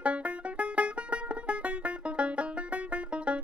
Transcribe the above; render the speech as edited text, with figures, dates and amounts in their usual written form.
(no speech)